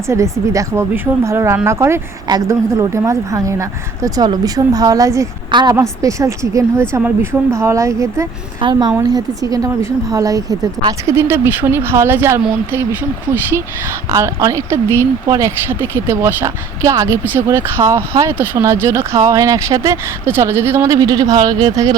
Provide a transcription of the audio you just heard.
Recipe দেখাবো। ভীষণ ভালো রান্না করে, একদম কিন্তু লোটে মাছ ভাঙে না। তো চলো, ভীষণ ভালো লাগছে। আর আমার স্পেশাল চিকেন হয়েছে, আমার ভীষণ ভালো লাগে খেতে। আর মামনির হাতে চিকেনটা আমার ভীষণ ভালো লাগে খেতে। তো আজকের দিনটা ভীষণই ভালো লাগছে আর মন থেকে ভীষণ খুশি। আর অনেকটা দিন পর একসাথে খেতে বসা, কেউ আগে পিছিয়ে করে খাওয়া হয় তো শোনার জন্য খাওয়া হয় না একসাথে। তো চলো, যদি তোমাদের ভিডিওটি ভালো লেগে থাকে।